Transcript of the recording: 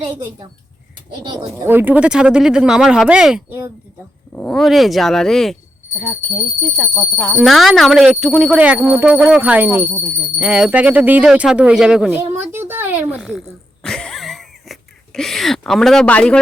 ওইটুকুতে ছাতু দিলি তো মামার হবে? ওরে জ্বালা রে। না না, আমরা একটুকুনি করে এক মুঠো করেও খাইনি। হ্যাঁ, ওই প্যাকেটটা দিয়ে দে, ওই ছাতু হয়ে যাবে খুনি। এর মধ্যেও দাও, এর মধ্যেও দাও। আমরা তো বাড়ি ঘরে।